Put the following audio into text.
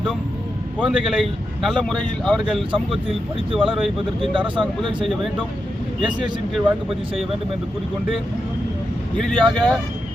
குழந்தைகளை நல்ல முறையில் அவர்கள் சமூகத்தில் படித்து வளர வைப்பதற்கு இந்த அரசாங்கம் உதவி செய்ய வேண்டும். எஸ்சிஎஸ்டியின் கீழ் வழக்கு பதிவு செய்ய வேண்டும் என்று கூறிக்கொண்டு, இறுதியாக.